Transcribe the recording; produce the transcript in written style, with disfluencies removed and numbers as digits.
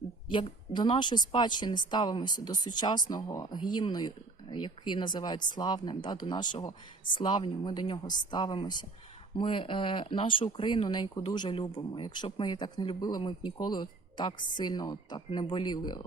Як до нашої спадщини ставимося, до сучасного гімну, який називають славним, да, до нашого славню, ми до нього ставимося. Ми нашу Україну неньку дуже любимо. Якщо б ми її так не любили, ми б ніколи так сильно так не боліли.